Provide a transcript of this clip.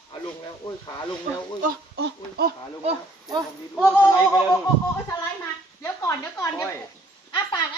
เอาลงแล้วโอ้ยขาลงแล้วโอ้ย โอ้โอ้ โอ้ยขาลงแล้ว โอ้ โอ้ โอ้ สไลด์ไปแล้วนู่น โอ้โอ้สไลด์มา เดี๋ยวก่อนเดี๋ยวก่อนเดี๋ยว โอ้ย อ้าปาก